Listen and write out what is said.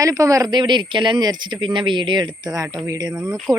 ഞാനിപ്പോൾ വെറുതെ ഇവിടെ ഇരിക്കല്ലെന്ന് വിചാരിച്ചിട്ട് പിന്നെ വീഡിയോ എടുത്തതാട്ടോ. വീഡിയോ നിങ്ങൾക്ക്.